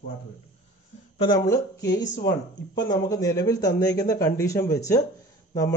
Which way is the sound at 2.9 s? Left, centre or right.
Centre.